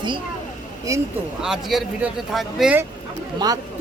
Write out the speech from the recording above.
কিন্তু আজকের ভিডিওতে থাকবে মাত্র।